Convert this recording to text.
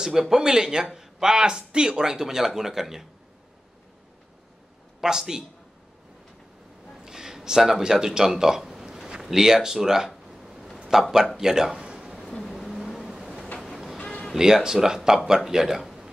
Sebagai pemiliknya, pasti orang itu menyalahgunakannya. Pasti. Saya nak beri satu contoh. Lihat surah Tabbat Yada. Lihat surah Tabbat Yada.